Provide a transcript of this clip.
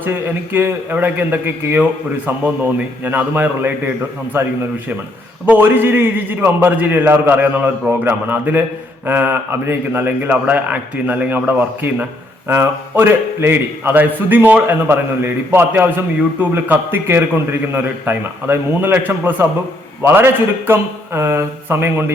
എനിക്ക് എവിടെയൊക്കെ എന്തൊക്കെയൊക്കെയോ ഒരു സംഭവം തോന്നി, ഞാൻ അതുമായി റിലേറ്റ് ചെയ്തിട്ട് സംസാരിക്കുന്ന ഒരു വിഷയമാണ്. അപ്പോൾ ഒരു ചിരി ഇരുചിരി ബമ്പർ ചിരി എല്ലാവർക്കും അറിയാവുന്ന ഒരു പ്രോഗ്രാമാണ്. അതിൽ അഭിനയിക്കുന്ന അല്ലെങ്കിൽ അവിടെ ആക്ട് ചെയ്യുന്ന അല്ലെങ്കിൽ അവിടെ വർക്ക് ചെയ്യുന്ന ഒരു ലേഡി, അതായത് സുധിമോൾ എന്ന് പറയുന്ന ഒരു ലേഡി ഇപ്പോൾ അത്യാവശ്യം യൂട്യൂബിൽ കത്തിക്കേറിക്കൊണ്ടിരിക്കുന്ന ഒരു ടൈമാണ്. അതായത് 3 ലക്ഷം പ്ലസ് സബ് വളരെ ചുരുക്കം സമയം കൊണ്ട്.